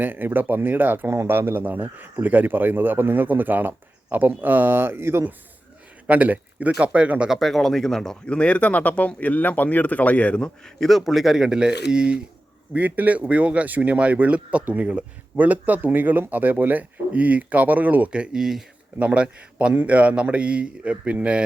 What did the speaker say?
ഇവിടെ പന്നിയുടെ ആക്രമണം ഉണ്ടാകുന്നില്ലെന്നാണ് പുള്ളിക്കാരി പറയുന്നത്. അപ്പം നിങ്ങൾക്കൊന്ന് കാണാം. അപ്പം ഇതൊന്ന് കണ്ടില്ലേ, ഇത് കപ്പയൊക്കെ ഉണ്ടോ, കപ്പയൊക്കെ വളർന്നിരിക്കുന്നുണ്ടോ? ഇത് നേരത്തെ നട്ടപ്പം എല്ലാം പന്നിയെടുത്ത് കളയുമായിരുന്നു. ഇത് പുള്ളിക്കാരി കണ്ടില്ലേ, ഈ വീട്ടിൽ ഉപയോഗശൂന്യമായ വെളുത്ത തുണികളും അതേപോലെ ഈ കവറുകളുമൊക്കെ ഈ നമ്മുടെ ഈ പിന്നെ.